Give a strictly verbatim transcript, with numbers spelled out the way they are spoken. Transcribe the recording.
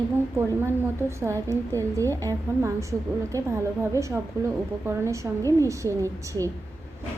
এবং পরিমাণ মতো সয়াবিন তেল দিয়ে এখন মাংসগুলোকে ভালোভাবে সবগুলো উপকরণের সঙ্গে মিশিয়ে নিচ্ছি।